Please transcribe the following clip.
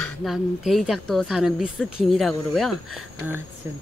난 대이작도 사는 미스 김이라고 그러고요. 지금.